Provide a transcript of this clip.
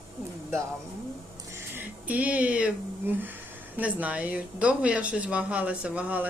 Да. І не знаю, довго я щось вагалася, вагалася.